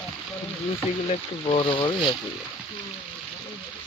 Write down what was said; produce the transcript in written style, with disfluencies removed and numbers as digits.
গুছিগুলো একটু বড় বড়ই আছে।